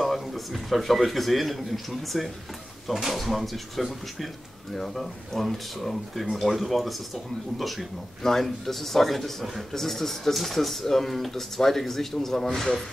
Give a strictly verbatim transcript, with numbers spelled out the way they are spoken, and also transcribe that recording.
Sagen, das, ich habe ich hab euch gesehen in, in Stutensee, da haben wir aus meiner Sicht sehr gut gespielt. Ja. Ja, und ähm, gegen heute war das ist doch ein Unterschied. Ne? Nein, das ist, sage ich, das, das ist das, das, ist das, ähm, das zweite Gesicht unserer Mannschaft.